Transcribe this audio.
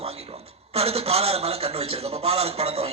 வாங்கிட்டு வாங்க. இப்ப அடுத்து பாலாறு மேல கண்ணு வச்சிருக்க. அப்ப பாலாறுக்கு பணத்தை வாங்கி.